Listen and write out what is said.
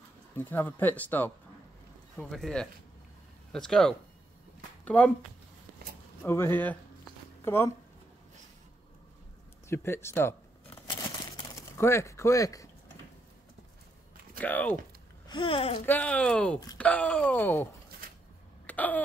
You can have a pit stop over here. Let's go. Come on. Over here. Come on. It's your pit stop. Quick, quick. Go. Go. Go. Go.